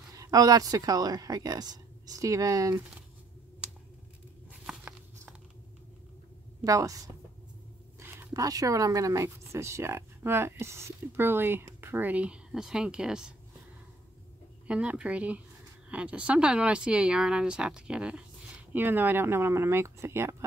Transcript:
Oh, that's the color, I guess. Stephen Bellis. I'm not sure what I'm going to make with this yet, but it's really pretty. This hank is. Isn't that pretty? I just sometimes when I see a yarn, I just have to get it, even though I don't know what I'm going to make with it yet.